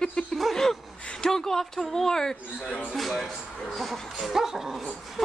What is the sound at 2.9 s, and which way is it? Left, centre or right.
Speech, centre.